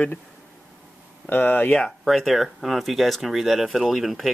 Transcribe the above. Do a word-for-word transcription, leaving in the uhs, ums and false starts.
Uh, yeah, right there. I don't know if you guys can read that, if it'll even pick.